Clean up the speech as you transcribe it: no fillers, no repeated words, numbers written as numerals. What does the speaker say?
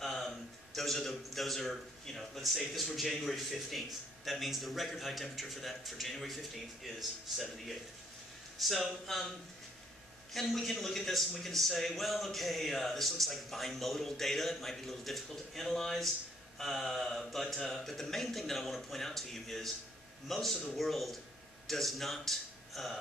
Those are, you know, let's say if this were January 15th, that means the record high temperature for January 15th is 78. So, and we can look at this and we can say, well, okay, this looks like bimodal data. It might be a little difficult to analyze, but the main thing that I want to point out to you is most of the world does not